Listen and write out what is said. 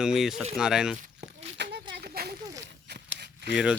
మీ సత్యనారాయణ. ఈరోజు.